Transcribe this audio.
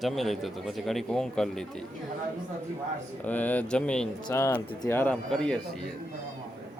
જમી લીધું હતું, પછી ઘડીક ઊંઘ કરી લીધી. હવે જમીન શાંતિથી આરામ કરીએ છીએ.